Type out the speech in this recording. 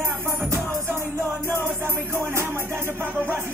How far it goes, only Lord knows. I've been going hammer, dodging paparazzi.